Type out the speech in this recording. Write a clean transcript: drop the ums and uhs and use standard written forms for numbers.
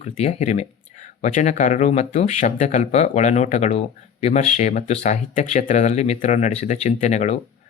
ಕೃತಿಯ ಹಿರಿಮೆ. ವಚನಕಾರರು ಮತ್ತು ಶಬ್ದಕಲ್ಪ ಒಳನೋಟಗಳು, ವಿಮರ್ಶೆ ಮತ್ತು ಸಾಹಿತ್ಯ ಕ್ಷೇತ್ರದಲ್ಲಿ ಮಿತ್ರರು ನಡೆಸಿದ ಚಿಂತನೆಗಳು.